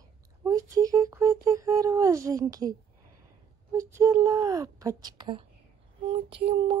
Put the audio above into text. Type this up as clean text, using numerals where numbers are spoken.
Ути, какой ты хорошенький. Ути, лапочка. Ути.